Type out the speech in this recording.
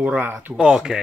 Uratus. Ok.